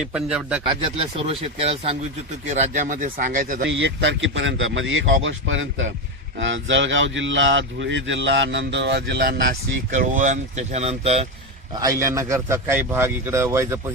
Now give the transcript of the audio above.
पंजाब राज्यातल्या सर्व शेतकऱ्याला सांगू इच्छितो की राज्यामध्ये सांगायचं तर 1 तारखेपर्यंत म्हणजे 1 ऑगस्ट पर्यंत जळगाव जिल्हा, धुळे जिल्हा, नंदुरबार जिल्हा, नाशिक, कळवण, त्याच्यानंतर अहिल्यानगरचा काही भाग, इकडं वैजापूर.